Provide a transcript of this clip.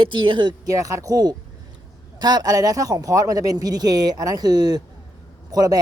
DSG ก็คือเกียร์คลัตช์คู่ ถ้าอะไรนะถ้าของพอสมันจะเป็น PDK อันนั้นคือ คนละแบบ